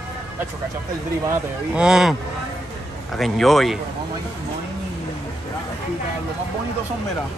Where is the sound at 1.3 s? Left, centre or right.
Centre.